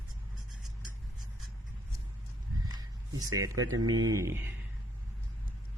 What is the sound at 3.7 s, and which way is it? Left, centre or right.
Speech, right.